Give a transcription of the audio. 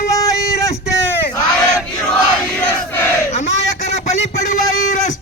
ಈ ರಸ್ತೆ, ಅಮಾಯಕರ ಬಲಿ ಪಡುವ ಈ ರಸ್ತೆ.